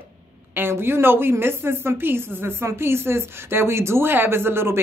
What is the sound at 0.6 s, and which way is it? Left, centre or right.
Speech, right.